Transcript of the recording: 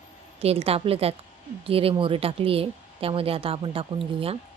तेल तापलं, त्यात जिरे मोहरी टाकली आहे. त्यामध्ये आता आपण टाकून घेऊया.